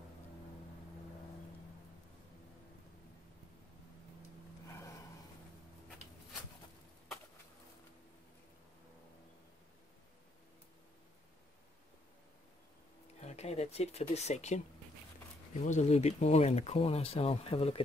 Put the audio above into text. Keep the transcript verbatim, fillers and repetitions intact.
Okay, that's it for this section. There was a little bit more around the corner, so I'll have a look at